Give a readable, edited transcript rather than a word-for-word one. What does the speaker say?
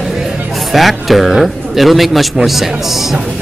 Factor, it'll make much more sense.